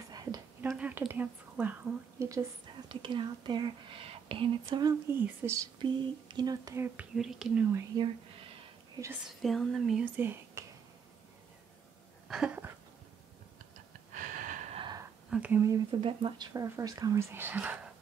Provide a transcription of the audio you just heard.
I said, you don't have to dance well. You just have to get out there and it's a release. It should be, you know, therapeutic in a way. You're just feeling the music. Okay, maybe it's a bit much for our first conversation.